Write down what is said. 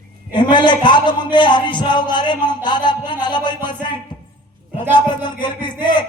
MLA కాకముందే హరీష్ రావు గారే మనం దాదాపుగా 40% ప్రజాప్రతినిధులను గెలిపిస్తే.